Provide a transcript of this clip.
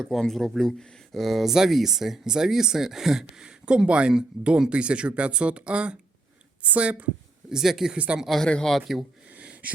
Вам зроблю завіси. Завіси. Комбайн Дон 1500А, цеп з якихось там агрегатів.